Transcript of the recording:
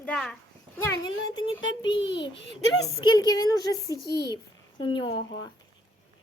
Да. Няня, ну це не тобі. Дивись, скільки він уже з'їв у нього.